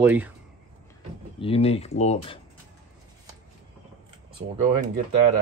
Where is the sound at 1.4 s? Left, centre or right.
Centre.